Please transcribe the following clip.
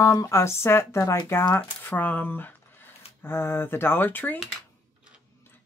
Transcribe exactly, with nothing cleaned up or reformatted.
From a set that I got from uh, the Dollar Tree.